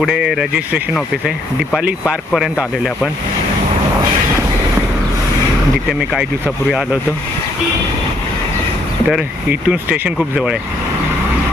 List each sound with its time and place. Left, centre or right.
0.0 s speech: centre
1.8 s speech: centre
6.7 s speech: centre
9.5 s speech: centre